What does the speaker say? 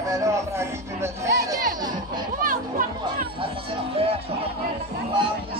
Melhor pra aqui de Vai fazer a festa.